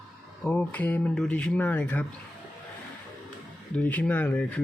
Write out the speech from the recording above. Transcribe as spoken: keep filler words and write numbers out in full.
โอเคมันดูดีขึ้นมากเลยครับ ดูดีขึ้นมากเลยคือ